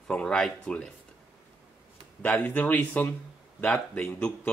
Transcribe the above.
from right to left. That is the reason that the